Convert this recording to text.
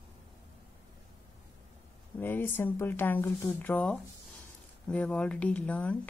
Very simple tangle to draw. We have already learned.